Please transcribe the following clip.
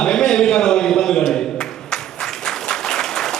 ಹೆಮ್ಮೆಯ ವಿಚಾರವಾಗಿ ಬಂಧುಗಳೇ.